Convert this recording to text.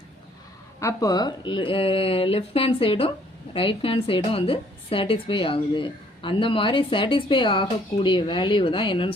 அப்போ left hand சைடும் right hand சைடும் வந்து சாட்டிஸ்ஃபை ஆகுது. அந்த மாதிரி சாட்டிஸ்ஃபை ஆகக்கூடிய வேல்யூ தான் என்னன்னு.